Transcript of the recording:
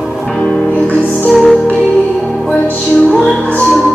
You could still be what you want to.